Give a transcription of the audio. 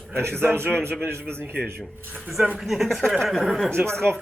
Ja się założyłem, że będziesz bez nich jeździł. Zamknięcie. Że w schowku.